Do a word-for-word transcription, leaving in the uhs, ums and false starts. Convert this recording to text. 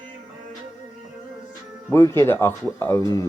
Bu ülkede aklı,